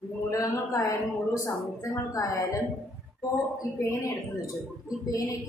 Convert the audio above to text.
മൂലകങ്ങൾക്കായാലും ഓരോ സംയുക്തങ്ങൾക്കായാലും. ഇപ്പോൾ ഈ പേന എടുത്തെന്ന് വെച്ചു, ഈ പേനയ്ക്ക്.